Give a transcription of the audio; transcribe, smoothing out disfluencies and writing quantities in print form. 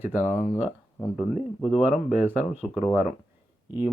ఖచ్చితంగా ఉంటుంది. బుధవారం, బేస్తవారం, శుక్రవారం ఈ.